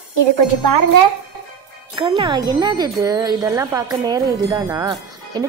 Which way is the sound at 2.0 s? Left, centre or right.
Centre.